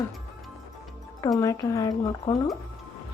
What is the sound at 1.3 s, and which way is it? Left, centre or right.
A woman's voice, centre.